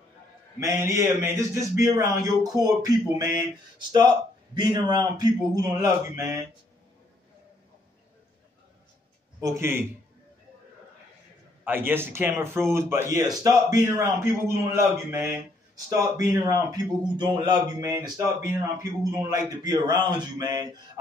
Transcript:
Man, yeah, man. Just be around your core people, man. Stop being around people who don't love you, man. Okay. I guess the camera froze, but yeah, stop being around people who don't love you, man. Stop being around people who don't love you, man. And stop being around people who don't like to be around you, man.